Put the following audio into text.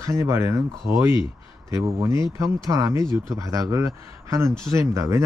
카니발에는 거의 대부분이 평탄화 및 요트 바닥을 하는 추세입니다.